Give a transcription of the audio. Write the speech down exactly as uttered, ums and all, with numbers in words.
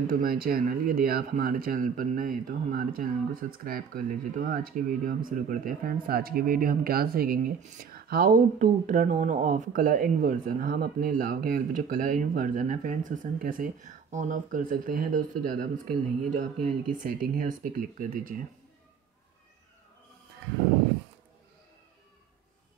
To my channel. यदि आप हमारे चैनल पर नए हैं तो हमारे चैनल को सब्सक्राइब कर लीजिए। तो आज की वीडियो हम शुरू करते हैं। फ्रेंड्स, आज की वीडियो हम क्या सीखेंगे, how to turn on off colour inversion. हम अपने लाव के पर जो कलर इन्वर्जन है फ्रेंड्स, उसे हम कैसे ऑन ऑफ कर सकते हैं। दोस्तों ज़्यादा मुश्किल नहीं है, जो आपकी चैनल की सेटिंग है उस पर क्लिक कर दीजिए।